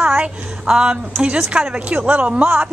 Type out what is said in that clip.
He's just kind of a cute little mop.